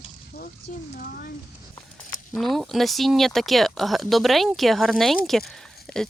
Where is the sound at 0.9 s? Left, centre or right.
Left.